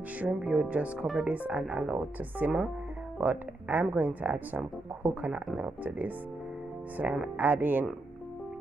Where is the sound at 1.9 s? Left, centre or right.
Right.